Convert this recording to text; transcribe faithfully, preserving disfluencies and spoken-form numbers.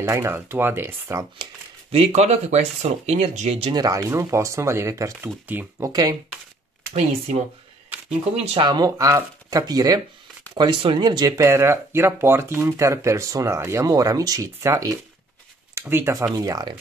In alto a destra. Vi ricordo che queste sono energie generali, non possono valere per tutti, ok? Benissimo, incominciamo a capire quali sono le energie per i rapporti interpersonali, amore, amicizia e vita familiare.